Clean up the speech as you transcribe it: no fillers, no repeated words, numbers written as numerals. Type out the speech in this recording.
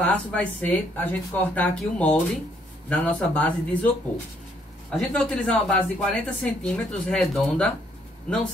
Passo vai ser a gente cortar aqui o molde da nossa base de isopor. A gente vai utilizar uma base de 40 centímetros redonda, não.